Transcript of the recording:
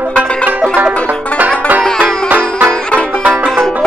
(no speech)